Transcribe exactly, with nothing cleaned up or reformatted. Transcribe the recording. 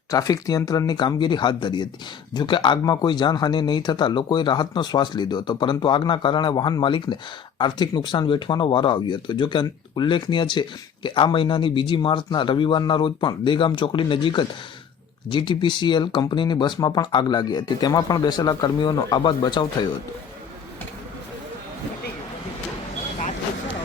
Traffic નિયંત્રણની કામગીરી હાથ ધરી હતી. જોકે આગમાં કોઈ જાનહાનિ નહીં થતાં લોકોએ રાહતનો શ્વાસ લીધો હતો, પરંતુ આગના કારણે વાહન માલિકને આર્થિક નુકસાન વેઠવાનો વારો આવ્યો હતો. જોકે ઉલ્લેખનીય છે કે આ મહિનાની બીજી માર્ચના રવિવારના રોજ પણ દેગામ ચોકડી નજીક જ જીટીપીસીએલ કંપનીની બસમાં પણ આગ લાગી હતી. તેમાં પણ બેસેલા કર્મીઓનો આબાદ બચાવ થયો હતો.